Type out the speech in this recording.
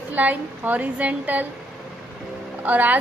Line, horizontal और आज।